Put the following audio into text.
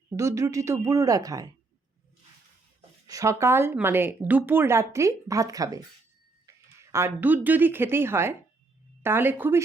দুধ রুটি তো বুড়োরা খায়। সকাল মানে দুপুর রাত্রি ভাত খাবে। আর দুধ যদি খেতেই হয় তাহলে খুবই।